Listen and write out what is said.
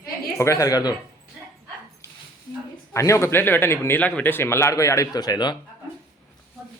ఒకేసారి కాదు, అన్నీ ఒక ప్లేట్లో పెట్టండి. ఇప్పుడు నీళ్ళకి పెట్టేసి మళ్ళీ ఆడుకో ఆడిపుతావు శైలు.